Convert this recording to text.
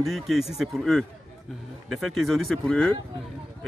Dit qu'ici c'est pour eux. Le fait qu'ils ont dit c'est pour eux.